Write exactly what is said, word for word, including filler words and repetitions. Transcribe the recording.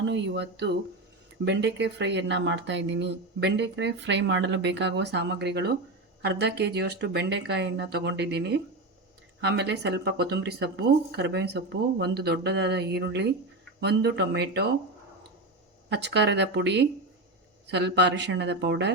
ನಾನು ಇವತ್ತು ಬೆಂಡೆಕಾಯಿ ಫ್ರೈಯನ್ನು ಮಾಡ್ತಾಯಿದ್ದೀನಿ. ಬೆಂಡೆಕಾಯಿ ಫ್ರೈ ಮಾಡಲು ಬೇಕಾಗುವ ಸಾಮಗ್ರಿಗಳು: ಅರ್ಧ ಕೆ ಜಿಯಷ್ಟು ಬೆಂಡೆಕಾಯಿಯನ್ನು ತೊಗೊಂಡಿದ್ದೀನಿ. ಆಮೇಲೆ ಸ್ವಲ್ಪ ಕೊತ್ತಂಬರಿ ಸೊಪ್ಪು, ಕರಿಬೇವಿನ ಸೊಪ್ಪು, ಒಂದು ದೊಡ್ಡದಾದ ಈರುಳ್ಳಿ, ಒಂದು ಟೊಮೆಟೊ, ಅಚ್ಕಾರದ ಪುಡಿ, ಸ್ವಲ್ಪ ಅರಿಶಿಣದ ಪೌಡರ್.